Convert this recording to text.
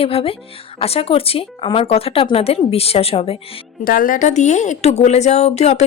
এভাবে। আশা করছি আমার কথাটা আপনাদের বিশ্বাস হবে। ডালডাটা দিয়ে একটু গলে যাওয়া অবধি অপেক্ষা।